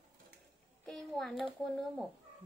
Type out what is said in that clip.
Cái hoa nơ cua nưa mổ.